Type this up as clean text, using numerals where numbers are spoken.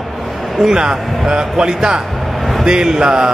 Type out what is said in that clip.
Una qualità del